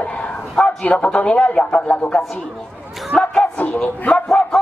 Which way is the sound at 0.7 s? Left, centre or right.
Left.